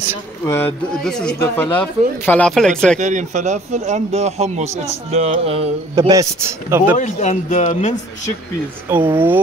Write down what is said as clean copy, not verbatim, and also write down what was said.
This is the falafel. Falafel, exactly. Vegetarian falafel and the hummus. It's the best of the boiled and minced chickpeas. Oh.